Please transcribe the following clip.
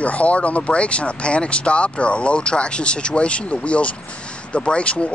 You're hard on the brakes in a panic stop or a low traction situation, the brakes won't